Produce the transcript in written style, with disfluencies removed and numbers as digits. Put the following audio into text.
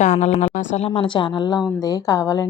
Channel masala మన ఛానల్లో ఉంది, కావాలంటే.